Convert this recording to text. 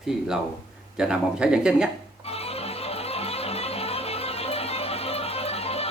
ที่เราจะนำเอาไปใช้อย่างเช่นเนี้ย